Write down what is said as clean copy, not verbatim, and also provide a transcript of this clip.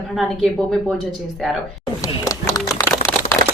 నిర్మాణానికి భూమి పూజ చేశారు.